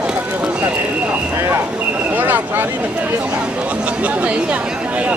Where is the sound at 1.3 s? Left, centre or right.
Right.